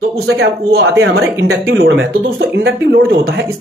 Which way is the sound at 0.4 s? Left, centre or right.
Right.